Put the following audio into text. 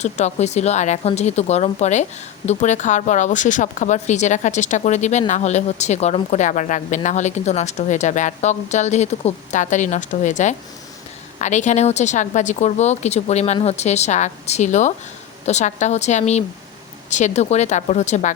টক হয়েছিল। আর এখন যেহেতু গরম পড়ে, দুপুরে খাওয়ার পর অবশ্যই সব খাবার ফ্রিজে রাখার চেষ্টা করে দিবেন, না হলে হচ্ছে গরম করে আবার রাখবেন, না হলে কিন্তু নষ্ট হয়ে যাবে। আর টক জাল যেহেতু খুব তাড়াতাড়ি নষ্ট হয়ে যায়। আর এখানে হচ্ছে শাক ভাজি করব, কিছু পরিমাণ হচ্ছে শাক ছিল, তো শাকটা হচ্ছে আমি সেদ্ধ করে তারপর হচ্ছে।